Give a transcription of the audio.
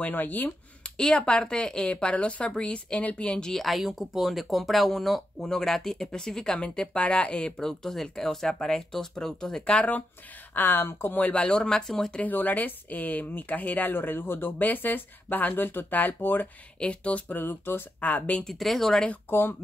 Bueno allí. Y aparte, para los Febreze en el P&G hay un cupón de compra uno, uno gratis, específicamente para productos del, o sea, para estos productos de carro. Como el valor máximo es $3, mi cajera lo redujo dos veces, bajando el total por estos productos a $23 con